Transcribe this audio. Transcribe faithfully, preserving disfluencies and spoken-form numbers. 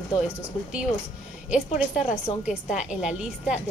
Estos cultivos. Es por esta razón que está en la lista de